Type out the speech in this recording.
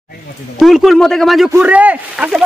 କୁଲ, କୁଲ, ମତେ କେ ମାଝୁ କୁଲ ରେ। ଆସ।